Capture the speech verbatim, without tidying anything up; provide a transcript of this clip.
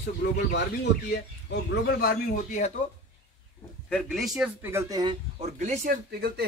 Global warming होती है और ग्लोबल वार्मिंग होती है तो फिर ग्लेशियर्स पिघलते हैं और ग्लेशियर्स पिघलते।